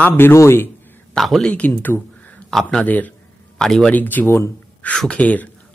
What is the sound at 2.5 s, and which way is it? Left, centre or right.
Speech, centre.